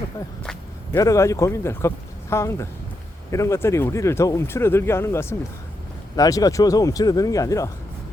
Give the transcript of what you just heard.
여러 가지 고민들, 상황들 이런 것들이 우리를 더 움츠러들게 하는 것 같습니다. 날씨가 추워서 움츠러드는 게 아니라.